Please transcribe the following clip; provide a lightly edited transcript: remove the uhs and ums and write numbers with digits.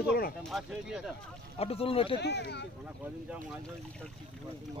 একটু তুলুন, একটু।